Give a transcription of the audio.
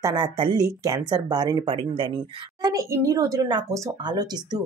తన తల్లి క్యాన్సర్ బారిన పడిందని, కానీ ఇన్ని రోజులు నా కోసం ఆలోచిస్తూ.